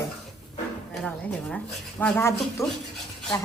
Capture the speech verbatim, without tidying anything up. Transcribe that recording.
लागलाय हे बघा, माझा हात दुखतो.